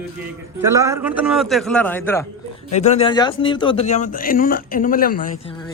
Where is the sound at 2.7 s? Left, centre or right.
Centre.